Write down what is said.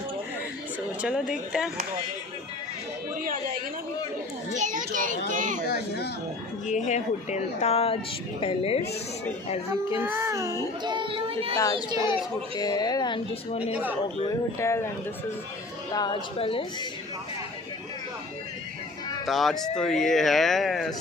सो चलो देखते हैं। पूरी आ जाएगी ना। चलो चलते हैं। ये है hotel Taj Palace, as you can see the Taj Palace hotel, and this one is Oberoi hotel and this is Taj Palace. Taj तो ये है।